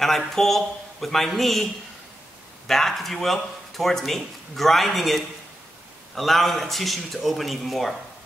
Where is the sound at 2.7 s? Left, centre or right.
Centre.